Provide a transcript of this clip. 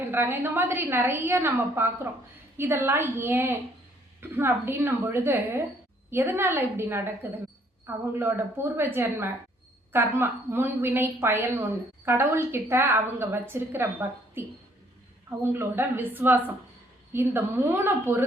இந்த மாதிரி நிறைய நம்ம பார்க்குறோம். இதெல்லாம் ஏன் அப்படின்னும் பொழுது எதனால் இப்படி நடக்குது? அவங்களோட பூர்வ ஜென்ம கர்மா, முன்வினை பயன் ஒன்று, கடவுள்கிட்ட அவங்க வச்சிருக்கிற பக்தி, அவங்களோட விசுவாசம், இந்த மூணை பொறுத்து.